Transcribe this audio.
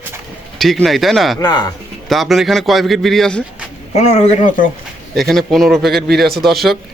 ঠিক নাই, তাই না? না। তা আপনার এখানে কয় প্যাকেট বিড়ি আছে? 15 প্যাকেট মতো। এখানে 15 প্যাকেট বিড়ি আছে দর্শক।